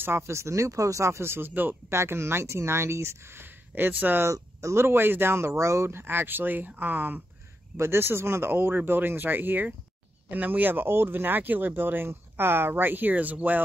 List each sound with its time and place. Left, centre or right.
0.3 s speech: right
1.5 s speech: right
1.9 s speech: right
4.2 s speech: right
4.8 s speech: right
5.6 s speech: right
7.7 s speech: right